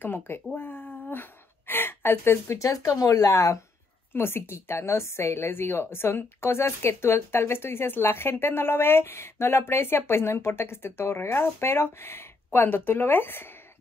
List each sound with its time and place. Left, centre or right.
0.0 s a woman's voice: left
4.1 s a woman's voice: left